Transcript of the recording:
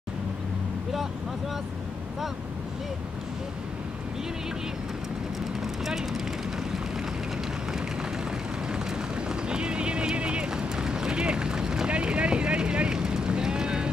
裏回します。3、2、1、右右右左右右右右右左左左左。